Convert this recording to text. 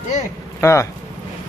हाँ।